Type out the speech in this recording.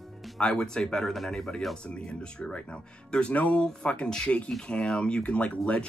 I would say better than anybody else in the industry right now. There's no fucking shaky cam. You can like